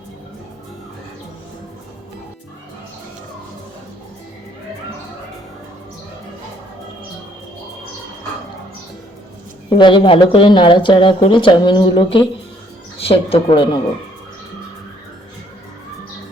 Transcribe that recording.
এবারে ভালো করে নাড়াচাড়া করে চাউমিনগুলোকে সেদ্ধ করে নেব।